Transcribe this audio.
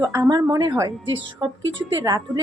তো আমার মনে হয় যে সব কিছুতে রাতুলের।